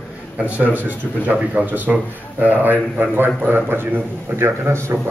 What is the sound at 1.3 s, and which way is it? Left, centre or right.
A man's voice, right.